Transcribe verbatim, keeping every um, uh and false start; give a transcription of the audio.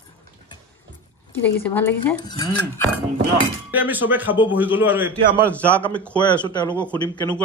কি লাগিছে? ভাল লাগিছে? এতিয়া আমি চবে খাব বহি গলো আৰু এতিয়া আমাৰ যাক আমি খুৱাই আছো, তেওঁলোকক সুধিম কেনেকুৱা।